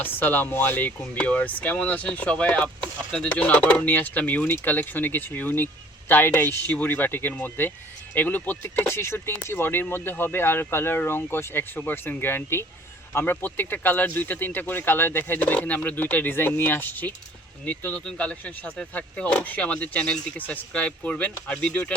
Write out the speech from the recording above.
আসসালামু আলাইকুম ভিউয়ার্স, কেমন আছেন সবাই? আপনাদের জন্য আবারও নিয়ে আসলাম ইউনিক কালেকশনে কিছু unique tie-dye shibori বাটিকের মধ্যে। এগুলো প্রত্যেকটা 66 ইঞ্চি বডির মধ্যে হবে আর কালার রং কস 100% গ্যারান্টি। আমরা প্রত্যেকটা কালার দুইটা তিনটা করে কালার দেখাই দেবো। এখানে আমরা দুইটা ডিজাইন নিয়ে আসছি। নিত্য নতুন কালেকশন সাথে থাকতে অবশ্যই আমাদের চ্যানেলটিকে সাবস্ক্রাইব করবেন আর ভিডিওটা।